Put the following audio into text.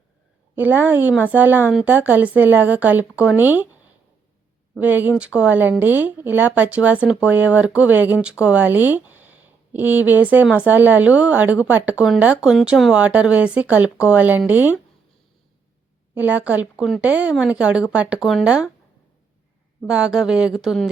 ఇలా ఈ మసాలా అంతా కలిసేలాగా కలుపుకొని వేగించుకోవాలండి. ఇలా పచ్చివాసన పోయే వరకు వేగించుకోవాలి. ఈ వేసే మసాలాలు అడుగు పట్టకుండా కొంచెం వాటర్ వేసి కలుపుకోవాలండి. ఇలా కలుపుకుంటే మనకి అడుగు పట్టకుండా బాగా వేగుతుంది.